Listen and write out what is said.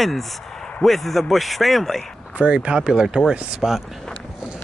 With the Bush family. Very popular tourist spot.